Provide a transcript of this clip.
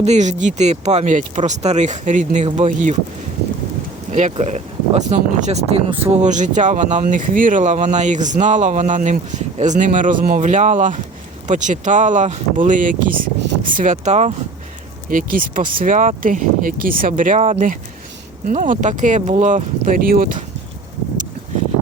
Куди ж діти пам'ять про старих рідних богів? Як основну частину свого життя вона в них вірила, вона їх знала, вона з ними розмовляла, почитала, були якісь свята, якісь посвяти, якісь обряди. Ну, таке було період.